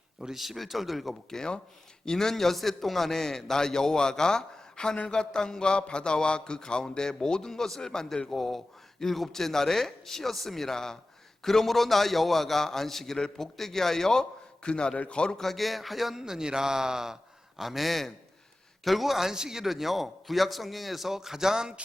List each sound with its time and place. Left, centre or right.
0.2 s a man's voice: centre
1.3 s a man's voice: centre
15.4 s a man's voice: centre